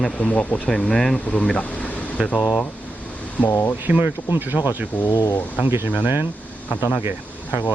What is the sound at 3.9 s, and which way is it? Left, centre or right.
Speech, right.